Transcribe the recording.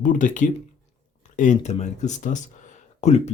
Buradaki en temel kıstas kulüp.